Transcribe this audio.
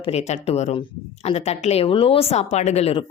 பெரிய தட்டு வரும். அந்த தட்டில் எவ்வளோ சாப்பாடுகள் இருக்கும்.